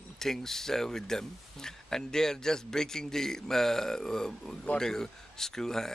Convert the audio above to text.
things with them, and they are just breaking the screw.